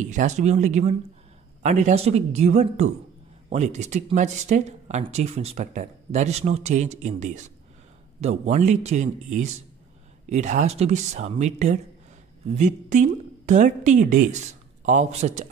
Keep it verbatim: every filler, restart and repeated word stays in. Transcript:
It has to be only given, and it has to be given to only district magistrate and chief inspector. There is no change in this. The only change is it has to be submitted within thirty days of such.